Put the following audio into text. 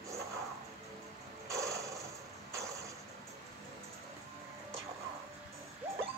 (no speech)